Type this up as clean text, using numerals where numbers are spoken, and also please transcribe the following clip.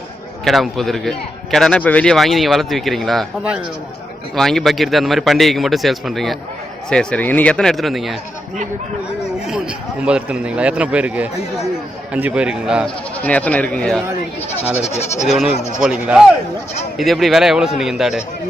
கெடா 30 இருக்குது. கெடானா இப்போ வெளியே வாங்கி நீங்கள் வளர்த்து விற்கிறீங்களா? வாங்கி பக்ரீத் அந்த மாதிரி பண்டிகைக்கு மட்டும் சேல்ஸ் பண்ணுறீங்க. சரி சரி. இன்றைக்கி எத்தனை எடுத்துகிட்டு வந்தீங்க? 9 எடுத்துகிட்டு வந்தீங்களா? எத்தனை போயிருக்கு? 5 போயிருக்குங்களா? இன்னும் எத்தனை இருக்குங்கய்யா? 4 இருக்குது. இது ஒன்றும் போகலிங்களா? இது எப்படி விலை எவ்வளோ சொன்னீங்க இந்த ஆடு?